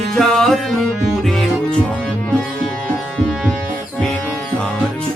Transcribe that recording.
যার নুপুরের ছন্দ, বেণু তার।